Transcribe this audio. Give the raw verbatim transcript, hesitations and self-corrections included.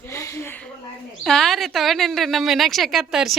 ಹಾಂ ರೀ, ತಗೊಂಡೇನ್ರಿ. ನಮ್ಮ ಮೀನಾಕ್ಷಿ ಅಕ್ಕ ತರ್ಸಿ.